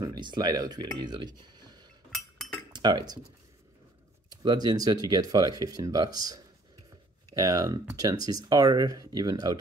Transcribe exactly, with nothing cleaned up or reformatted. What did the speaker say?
Really slide out really easily. All right, that's the insert you get for like fifteen bucks. And chances are, even out